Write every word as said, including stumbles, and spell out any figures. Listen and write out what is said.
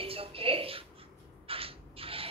Okay.